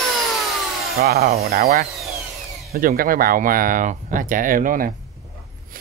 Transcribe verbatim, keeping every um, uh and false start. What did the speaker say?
Wow, đã quá. Nói chung các máy bào mà à, chạy êm đó nè.